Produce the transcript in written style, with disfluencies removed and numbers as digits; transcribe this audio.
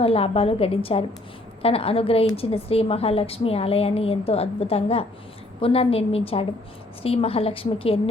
లాభాలు గడించారు. తను అనుగ్రహించిన శ్రీ మహాలక్ష్మి ఆలయాన్ని ఎంతో అద్భుతంగా పునర్నిర్మించాడు. శ్రీ మహాలక్ష్మికి ఎన్నో.